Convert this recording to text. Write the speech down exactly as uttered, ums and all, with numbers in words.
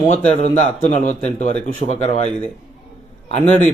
ಮೂವತ್ತೆರಡರಿಂದ ಹತ್ತು ನಲವತ್ತೆಂಟುವರೆಗೂ ಶುಭಕರವಾಗಿದೆ. ಹನ್ನೆರಡು.